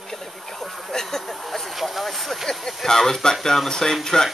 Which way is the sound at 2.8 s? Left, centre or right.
Centre.